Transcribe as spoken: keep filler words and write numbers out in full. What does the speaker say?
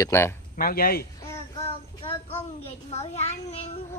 Vịt nè. Màu gì? Con, con, con vịt màu xanh.